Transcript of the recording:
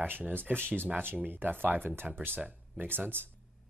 is if she's matching me that 5 and 10%. Make sense?